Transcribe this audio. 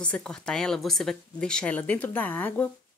Você cortar ela, você vai deixar ela dentro da água.